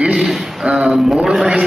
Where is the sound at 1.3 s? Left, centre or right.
Centre.